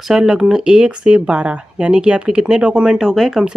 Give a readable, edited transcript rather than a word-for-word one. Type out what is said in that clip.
संलग्न 1 से 12, यानी कि आपके कितने डॉक्यूमेंट हो गए, कम से